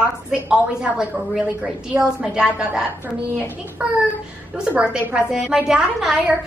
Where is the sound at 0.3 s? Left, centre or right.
Centre.